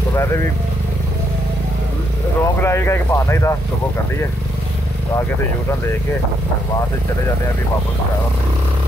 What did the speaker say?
तो वैसे भी लॉन्ग राइड का एक बहाना ही था, तो वो कर लिए। तो आगे से यूटर्न लेके वहाँ से चले जाते हैं अभी वापस शहरों में।